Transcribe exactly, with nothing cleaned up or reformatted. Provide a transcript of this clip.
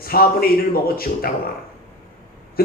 사분의 일을 먹어치웠다고 말합니다.